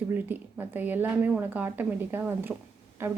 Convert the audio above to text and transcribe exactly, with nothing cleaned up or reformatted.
மற்ற எல்லாமே உனக்கு ஆட்டோமேட்டிக்காக வந்துடும். அப்படி.